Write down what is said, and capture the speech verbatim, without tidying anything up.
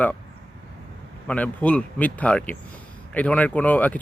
মানে ভুল, মিথ্যা আর কি। এই ধরনের কোনো কিছু।